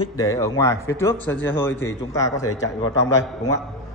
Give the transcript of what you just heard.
Thích để ở ngoài phía trước sân xe hơi thì chúng ta có thể chạy vào trong đây, đúng không ạ?